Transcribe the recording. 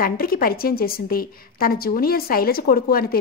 తండ్రికి పరిచయం చేసింది. తన జూనియర్ శైలజ కొడుకు అని.